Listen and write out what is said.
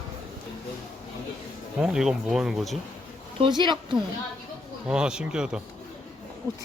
어? 이건 뭐 하는 거지? 도시락통. 아, 신기하다.